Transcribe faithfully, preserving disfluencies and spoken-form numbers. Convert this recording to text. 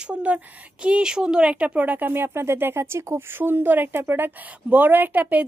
সুন্দর, কি সুন্দর একটা প্রোডাক্ট আমি আপনাদের দেখাচ্ছি। খুব সুন্দর একটা প্রোডাক্ট, বড় একটা পেজ।